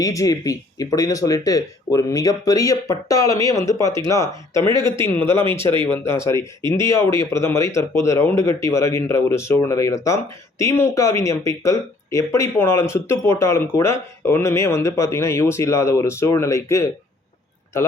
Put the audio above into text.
BJP இப்படின்னு சொல்லிட்டு ஒரு மிகப்பெரிய பட்டாளமே வந்து பார்த்தீங்கன்னா தமிழகத்தின் முதலமைச்சரை வந்து சாரி இந்தியாவுடைய பிரதமரை தற்போது ரவுண்டு கட்டி வருகின்ற ஒரு சூழ்நிலையில தான் திமுகவின் எம்பிக்கள் எப்படி போனாலும் சுத்து போட்டாலும் கூட ஒன்றுமே வந்து பார்த்தீங்கன்னா யூஸ் இல்லாத ஒரு சூழ்நிலைக்கு.